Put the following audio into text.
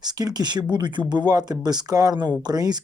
Скільки ще будуть убивати безкарно українських